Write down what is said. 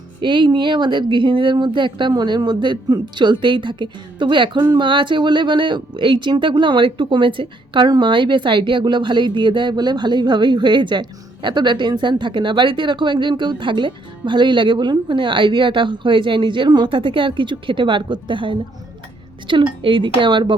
এই নিয়ে আমাদের গৃহিণীদের মধ্যে একটা মনের মধ্যে চলতেই থাকে। তবু এখন মা আছে বলে মানে এই চিন্তাগুলো আমার একটু কমেছে, কারণ মাই বেশ আইডিয়াগুলো ভালোই দিয়ে দেয় বলে ভালোইভাবেই হয়ে যায়, এতটা টেনশান থাকে না। বাড়িতে এরকম একজন কেউ থাকলে ভালোই লাগে বলুন, মানে আইডিয়াটা হয়ে যায়, নিজের মাথা থেকে আর কিছু খেটে বার করতে হয় না। চলুন এইদিকে আমার।